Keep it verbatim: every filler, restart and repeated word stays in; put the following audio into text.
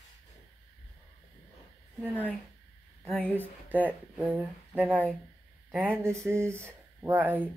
Then I, then I use that, uh, then I, then this is where I.